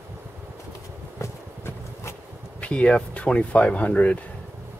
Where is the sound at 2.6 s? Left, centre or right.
Left.